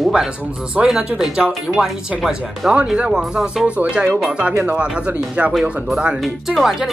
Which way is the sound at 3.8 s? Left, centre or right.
Right.